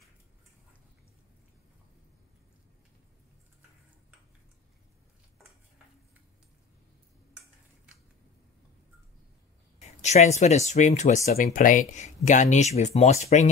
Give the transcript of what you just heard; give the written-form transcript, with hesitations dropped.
Transfer the shrimp to a serving plate, garnish with more spring